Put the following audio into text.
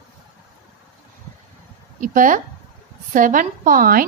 இப்போ 7.